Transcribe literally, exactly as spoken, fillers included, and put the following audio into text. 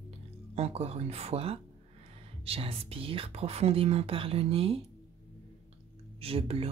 Encore une fois, j'inspire profondément par le nez, je bloque.